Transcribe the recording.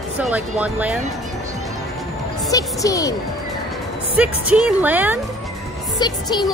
So like one land? 16. 16 land? 16.